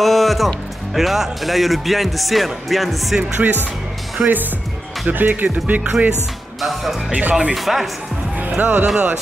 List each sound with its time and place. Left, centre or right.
0.0 s music: centre
0.9 s speech: centre
3.2 s speech: right
5.1 s speech: right
6.6 s speech: centre
7.1 s speech: right
7.5 s speech: centre
8.4 s speech: right